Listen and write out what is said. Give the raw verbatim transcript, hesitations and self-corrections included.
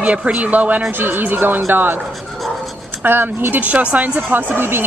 Be a pretty low energy, easygoing dog. Um, he did show signs of possibly being